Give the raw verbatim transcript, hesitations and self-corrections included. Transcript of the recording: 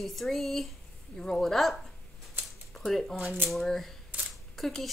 Two, three, you roll it up, put it on your cookie.